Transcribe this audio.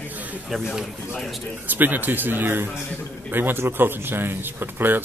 In every way you can suggest it. Speaking of TCU, they went through a coaching change, but the players.